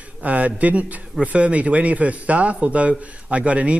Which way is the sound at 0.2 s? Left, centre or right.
Right.